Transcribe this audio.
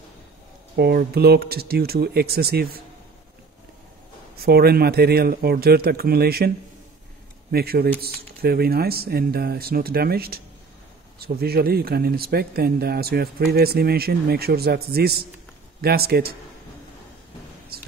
or blocked due to excessive foreign material or dirt accumulation. Make sure it's very nice and it's not damaged. So visually you can inspect, and as we have previously mentioned, make sure that this gasket is